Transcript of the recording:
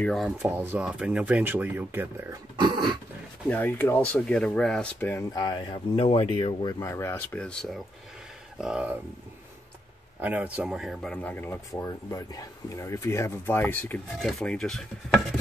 Your arm falls off, and eventually you'll get there. Now you could also get a rasp, and I have no idea where my rasp is, so I know it's somewhere here, but I'm not going to look for it. But you know, if you have a vise, you could definitely just